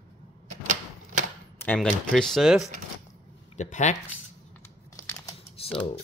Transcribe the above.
I'm going to preserve the packs. So.